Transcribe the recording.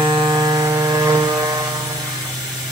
(no speech)